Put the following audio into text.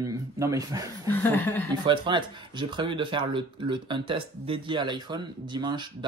Non mais il faut être honnête, j'ai prévu de faire un test dédié à l'iPhone dimanche.